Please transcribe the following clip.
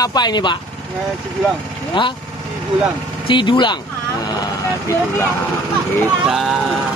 Apa ini, Pak? Cidulang. Hah? Cidulang. Cidulang. Nah, Cidulang. Kita.